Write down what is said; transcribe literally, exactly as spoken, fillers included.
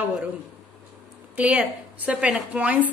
வரும். Clear? So இப்போ எனக்கு பாயிண்ட்ஸ்.